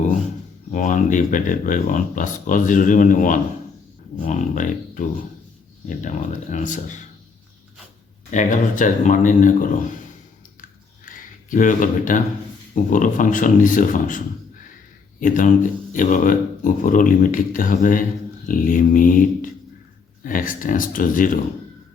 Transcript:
One divided by one plus cos zero মানে one, 1 by 2। এটা আমাদের অ্যান্সার। 11-র 4 মান নির্ণয় করো। কীভাবে করবে এটা? উপরও ফাংশন, নিচেও ফাংশন। এ ধরুন এভাবে উপরেও লিমিট লিখতে হবে, limit x tends to zero।